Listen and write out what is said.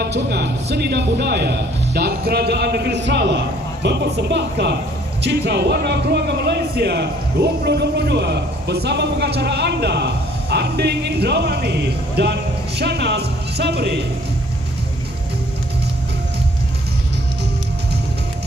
Pelancongan Seni dan Budaya dan Kerajaan Negeri Sarawak mempersembahkan Citra Warna Keluarga Malaysia 2022 bersama pengacara anda, Anding Indrawani dan Shanas Sabri.